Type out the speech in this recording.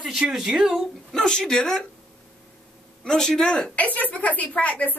To choose you. No, she didn't. No, she didn't. It's just because he practiced.